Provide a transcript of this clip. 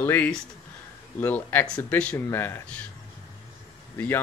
Least, little exhibition match. The young